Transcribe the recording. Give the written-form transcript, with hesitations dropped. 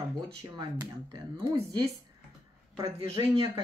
Рабочие моменты. Ну, здесь продвижение,